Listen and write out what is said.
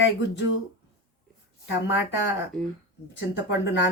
గుజ్జు, టమాటా, చింతపండు.